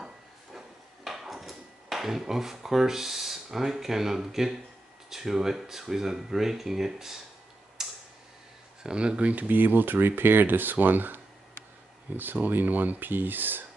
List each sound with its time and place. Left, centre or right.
0.0 s a sound: centre
5.1 s speech: centre
7.8 s tick: centre
8.8 s speech: centre
9.3 s speech: right